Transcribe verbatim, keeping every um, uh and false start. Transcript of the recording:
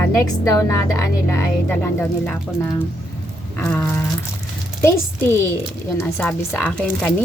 Next daw na daan nila ay dalhan daw nila ako ng ah, tasty. Yun ang sabi sa akin kanina.